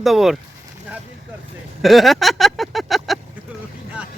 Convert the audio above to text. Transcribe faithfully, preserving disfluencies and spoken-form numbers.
দবর।